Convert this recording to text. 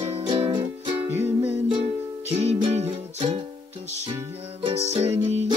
も夢の君よずっと幸せに。